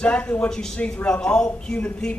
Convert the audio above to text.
Exactly what you see throughout all human people.